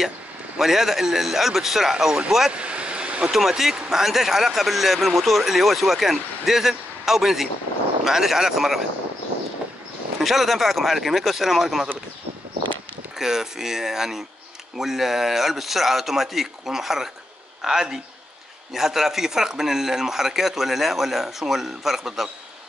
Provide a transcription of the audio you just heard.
ولهذا علبة السرعة أو ال boîte automatique ما عندهاش علاقة بالموتور اللي هو سواء كان ديزل أو بنزين، ما عندهاش علاقة مرة واحدة. ان شاء الله تنفعكم حالة كيما، والسلام عليكم ورحمة الله وبركاته. في يعني وعلبة السرعة اوتوماتيك والمحرك عادي، هل ترى في فرق بين المحركات ولا لا، ولا شو هو الفرق بالضبط؟